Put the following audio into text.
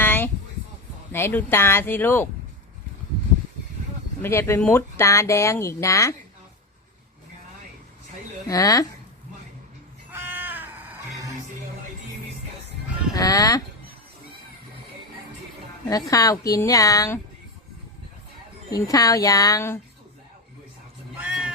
ไหนดูตาสิลูก ไม่ใช่ไปมุดตาแดงอีกนะ ฮะ ฮะ แล้วข้าวกินยัง กินข้าวยัง